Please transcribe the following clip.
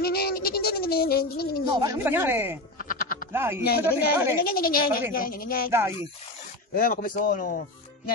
No, Vale, non mi bagnare! Dai, Vale, dai. Ma come sono?